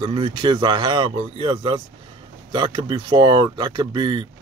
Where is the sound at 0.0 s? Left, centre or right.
Centre.